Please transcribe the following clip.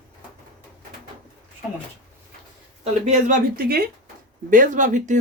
সমষ্টি। তাহলে বেস বা ভিত্তি কি? বেস বা ভিত্তি।